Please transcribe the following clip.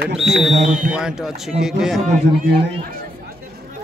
Raider से point अच्छी के। दर्जन केले।